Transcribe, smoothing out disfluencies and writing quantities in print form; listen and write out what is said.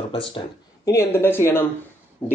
Plus 10. ഇനി എന്തിന്റെ ചെയ്യണം?